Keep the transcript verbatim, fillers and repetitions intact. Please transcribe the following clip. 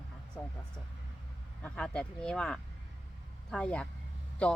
นะคะทรงตัดสด นะคะ แต่ทีนี้ว่า ถ้าอยาก